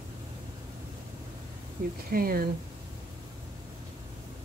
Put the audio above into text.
You can.